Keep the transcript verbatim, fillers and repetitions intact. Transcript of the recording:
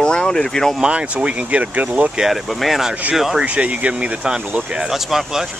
Around it if you don't mind so we can get a good look at it. But man, I sure appreciate you giving me the time to look at it. That's my pleasure.